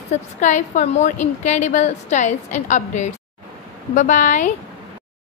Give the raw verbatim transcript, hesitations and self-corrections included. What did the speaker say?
Subscribe for more incredible styles and updates. Bye bye.